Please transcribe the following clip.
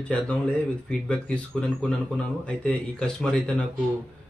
చేద్దాంలే ఫీడ్బ్యాక్ తీసుకుని అనుకున్నాను. అయితే ఈ కస్టమర్ అయితే నాకు